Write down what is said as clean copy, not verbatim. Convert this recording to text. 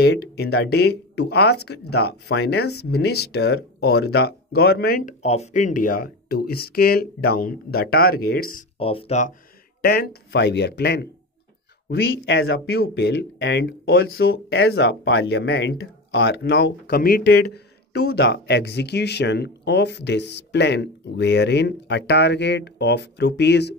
Late in the day to ask the finance minister or the government of India to scale down the targets of the 10th 5-year plan. We as a people and also as a parliament are now committed to the execution of this plan, wherein a target of rupees.